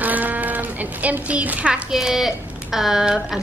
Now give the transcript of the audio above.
An empty packet of a